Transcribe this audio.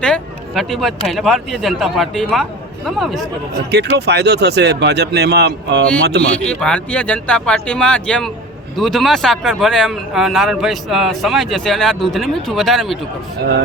કટિબદ્ધ થઈને ભારતીય જનતા પાર્ટીમાં સમાવેશ કર્યો છે. કેટલો ફાયદો થશે ભાજપને એમાં મતમાં? એ ભારતીય જનતા પાર્ટીમાં જેમ દૂધમાં સાકર ભરે એમ નારાયણભાઈ સમાઈ જશે અને આ દૂધને મીઠું, વધારે મીઠું કરશે.